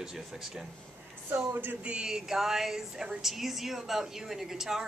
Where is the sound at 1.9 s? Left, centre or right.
Centre.